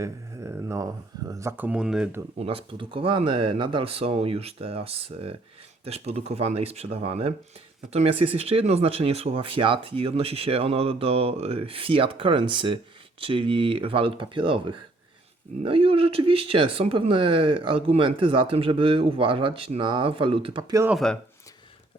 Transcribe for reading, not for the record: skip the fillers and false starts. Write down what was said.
No, za komuny u nas produkowane, nadal są już teraz też produkowane i sprzedawane. Natomiast jest jeszcze jedno znaczenie słowa fiat i odnosi się ono do fiat currency, czyli walut papierowych. No i już rzeczywiście są pewne argumenty za tym, żeby uważać na waluty papierowe.